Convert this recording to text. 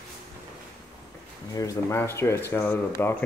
Here's the master. It's got a little balcony.